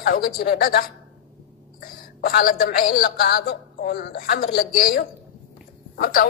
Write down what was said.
Waxaa uga jiray dhagax. Waxaa la damcay in la qaado oo Xamar la geeyo. Marka.